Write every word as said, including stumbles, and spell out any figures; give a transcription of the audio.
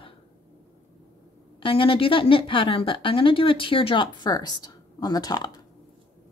I'm gonna do that knit pattern, but I'm gonna do a teardrop first on the top.